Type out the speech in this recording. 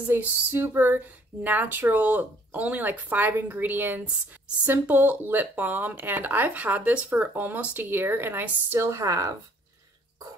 This is a super natural, only like 5 ingredients, simple lip balm, and I've had this for almost a year and I still have